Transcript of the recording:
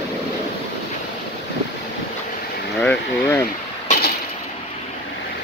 All right, we're in.